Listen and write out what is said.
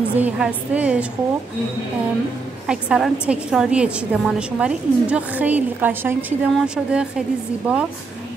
موزه هستش، خب اکثرا تکراری چیدمانشون، ولی اینجا خیلی قشنگ چیدمان شده، خیلی زیبا.